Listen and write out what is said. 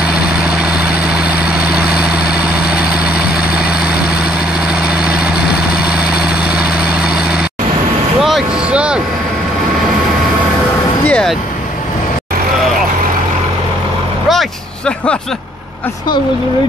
Right, so yeah. Right, so as I was originally